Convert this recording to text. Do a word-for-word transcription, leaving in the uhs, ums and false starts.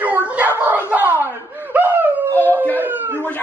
You were never alive! Oh, okay. You wish